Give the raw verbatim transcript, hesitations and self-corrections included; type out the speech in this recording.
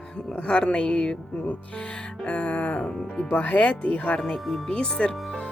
Гарний і багет, і гарний і бісер.